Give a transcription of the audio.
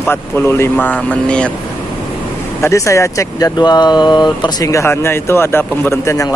45 menit. Tadi saya cek jadwal persinggahannya itu ada pemberhentian yang